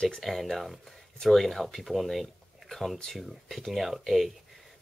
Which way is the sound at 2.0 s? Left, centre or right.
Centre.